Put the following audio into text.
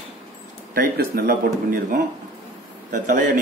Tightness நல்லா போட்டு பண்ணியிருக்கோம். தலையை.